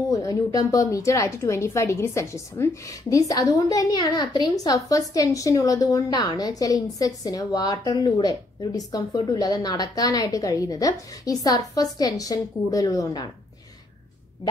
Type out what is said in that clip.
Newton per meter at 25 degree Celsius. This അതുകൊണ്ട് തന്നെയാണ്, അത്രയും സർഫസ് ടെൻഷൻ ഉള്ളത് കൊണ്ടാണ് ചില ഇൻസെക്ട്സിന് വാട്ടറിലൂടെ ഒരു ഡിസ്കംഫർട്ടും ഇല്ലാതെ നടക്കാനായിട്ട് കഴിയുന്നത്, ഈ സർഫസ് ടെൻഷൻ കൂടുതലുള്ളതുകൊണ്ടാണ്.